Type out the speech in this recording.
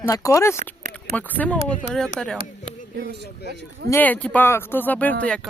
На користь Максима воротаря. Ні, типа, хто забив, то яка.